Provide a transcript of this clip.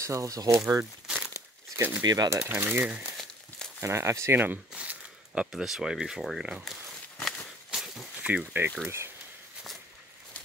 Themselves, a whole herd. It's getting to be about that time of year. And I've seen them up this way before, you know, a few acres.